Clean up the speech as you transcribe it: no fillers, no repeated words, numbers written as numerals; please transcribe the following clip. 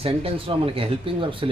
సెంటెన్స్లో మనకి helping verbs.